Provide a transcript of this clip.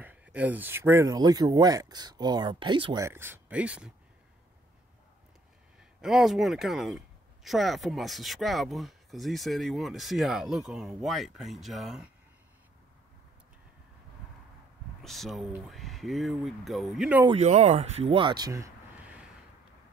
As spreading a liquid wax or paste wax, basically. And I always want to kind of try it for my subscriber, because he said he wanted to see how it look on a white paint job. So here we go. You know who you are if you're watching.